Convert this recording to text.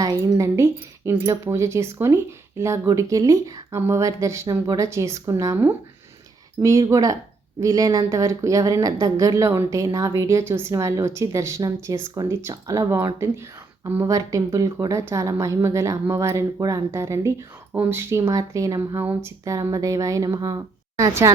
అయిందండి. ఇంట్లో పూజ చేసుకొని ఇలా గుడికి వెళ్ళి అమ్మవారి దర్శనం కూడా చేసుకున్నాము. మీరు కూడా వీలైనంత వరకు ఎవరైనా దగ్గరలో ఉంటే నా వీడియో చూసిన వాళ్ళు వచ్చి దర్శనం చేసుకోండి, చాలా బాగుంటుంది. అమ్మవారి టెంపుల్ కూడా చాలా మహిమగల అమ్మవారిని కూడా అంటారండి. ఓం శ్రీ మాత్రే నమః. ఓం చిత్తారమ్మ దేవాయ నమః. నా ఛానల్.